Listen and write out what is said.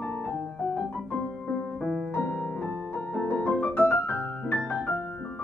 (no speech)